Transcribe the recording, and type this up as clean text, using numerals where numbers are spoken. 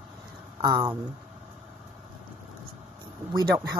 We don't have